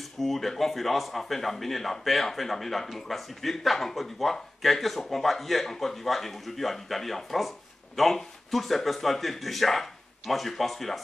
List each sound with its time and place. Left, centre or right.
0.2 s speech: centre